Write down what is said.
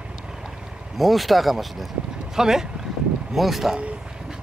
モンスターかもしれないです。サメ？モンスター。